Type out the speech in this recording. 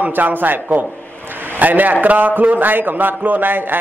មិនចង់សេពគប់ ឯអ្នកក្រខ្លួនឯងកំណត់ខ្លួនឯង។